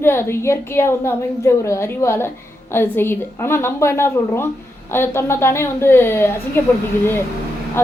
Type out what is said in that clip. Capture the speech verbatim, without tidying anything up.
அது இயற்கையாக வந்து அமைஞ்ச ஒரு அறிவால் அது செய்யுது. ஆனால் நம்ம என்ன சொல்கிறோம், அது தன்னைத்தானே வந்து அசிங்கப்படுத்திக்குது.